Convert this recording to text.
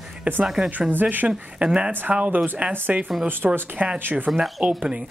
It's not going to transition, and that's how those SA from those stores catch you from that opening.